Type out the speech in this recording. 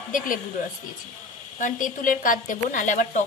অর্ধেক লেবুর রস দিয়েছি, কারণ তেঁতুলের কাত দেবো, নাহলে আবার টক।